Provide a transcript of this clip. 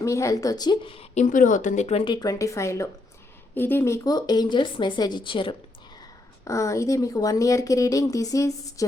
మీ health వచ్చి improve అవుతుంది 2025లో. ఇది మీకు ఏంజల్స్ మెసేజ్ ఇచ్చారు. ఇది మీకు 1 ఇయర్కి reading. This is.